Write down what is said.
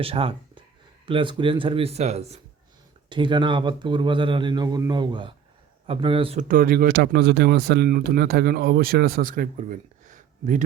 60 plus courier service charge. ঠিকানা আবাদপুকুর বাজার, রানীনগর, নওগাঁ। আপনাকে ছোট্ট রিকোয়েস্ট, আপনার যদি আমার চ্যানেল নতুন হয়ে থাকেন, অবশ্যই সাবস্ক্রাইব করবেন। ভিডিও।